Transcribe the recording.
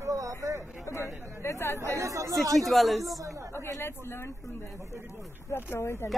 Okay, let's ask them. City dwellers. Okay, let's learn from them. Up now and tell.